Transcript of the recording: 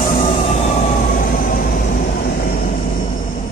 (no speech)